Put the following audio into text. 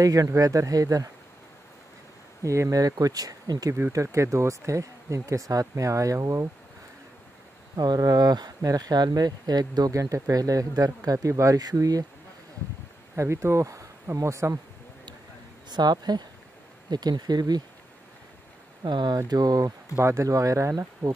Pleasant weather है इधर। ये मेरे कुछ इंक्यूबेटर के दोस्त हैं जिनके साथ मैं आया हुआ हूँ और मेरे ख़्याल में 1-2 घंटे पहले इधर काफ़ी बारिश हुई है। अभी तो मौसम साफ़ है लेकिन फिर भी जो बादल वगैरह है ना वो।